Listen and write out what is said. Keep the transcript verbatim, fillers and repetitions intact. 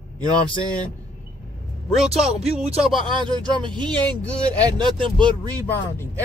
You know what I'm saying? Real talk. When people, we talk about Andre Drummond, he ain't good at nothing but rebounding.